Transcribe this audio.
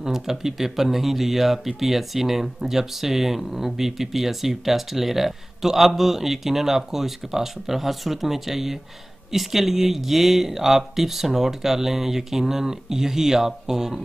कभी पेपर नहीं लिया PPSC ने, जब से भी PPSC test ले रहा है। तो अब यकीनन आपको इसके पास पेपर हर सूरत में चाहिए। इसके लिए ये आप टिप्स नोट कर लें, यकीनन यही आपको।